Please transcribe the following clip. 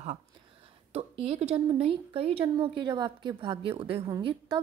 तो एक जन्म नहीं, कई जन्मों के जब आपके भाग्य उदय होंगे तब।